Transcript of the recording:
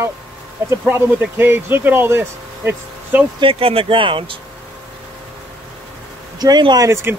That's a problem with the cage. Look at all this. It's so thick on the ground. Drain line is